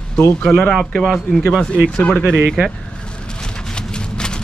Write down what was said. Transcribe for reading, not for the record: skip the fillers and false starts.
तो कलर आपके पास, इनके पास एक से बढ़कर एक है।